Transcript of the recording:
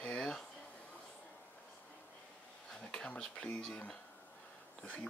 Here, and the camera's pleasing the view.